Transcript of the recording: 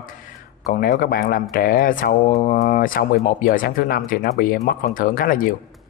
Còn nếu các bạn làm trễ sau 11 giờ sáng thứ năm thì nó bị mất phần thưởng khá là nhiều.